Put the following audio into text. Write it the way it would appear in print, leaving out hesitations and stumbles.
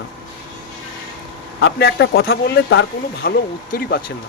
আপনি একটা কথা বললে তার কোনো ভালো উত্তরই পাচ্ছেন না।